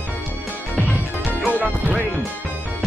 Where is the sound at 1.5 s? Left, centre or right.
Right.